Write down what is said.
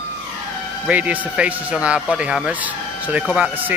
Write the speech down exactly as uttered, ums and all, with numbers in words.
Radius of faces on our body hammers, so they come out the C.